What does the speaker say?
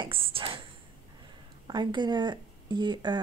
Next, I'm gonna